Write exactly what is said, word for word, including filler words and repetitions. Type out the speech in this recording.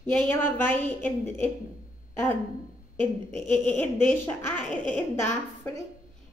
E aí ela vai e, e, a- e, e- e deixa a e- e- Daphne.